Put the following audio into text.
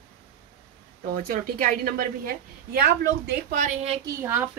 तो चलो ठीक है, आईडी नंबर भी है। ये आप लोग देख पा रहे हैं कि यहाँ पे।